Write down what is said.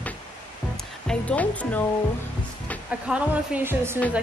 I don't know. I kind of want to finish it as soon as I